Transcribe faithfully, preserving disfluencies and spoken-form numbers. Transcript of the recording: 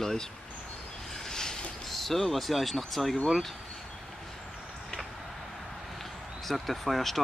Gleich. So, was ich euch noch zeigen wollte. Wie gesagt, der Firestarter.